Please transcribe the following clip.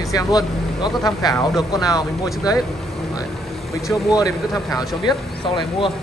Xem luôn, nó có tham khảo được con nào mình mua trước đấy. Đấy. Mình chưa mua thì mình cứ tham khảo cho biết, sau này mua.